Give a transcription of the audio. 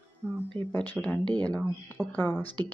Paper చూడండి ఎలా ఒక స్టిక్.